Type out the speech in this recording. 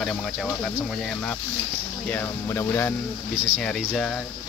Ada yang mengecewakan, semuanya enak. Ya mudah-mudahan bisnisnya Riza.